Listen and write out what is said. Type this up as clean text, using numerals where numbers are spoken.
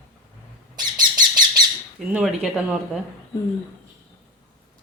തിന്ന് പഠിക്കട്ടെന്നോർത്ത്.